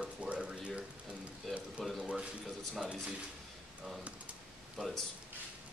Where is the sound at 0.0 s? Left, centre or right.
Right.